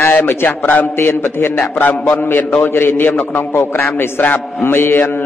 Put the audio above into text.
ឯម្ចាស់ប្រើមទានប្រធានអ្នកប្រើមបុណ្យមានដូចរានាមនៅក្នុងប្រូក្រាមនេះស្រាប់មាន។